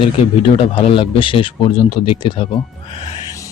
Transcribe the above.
ভিডিওটা ভালো লাগবে, শেষ পর্যন্ত দেখতে থাকো।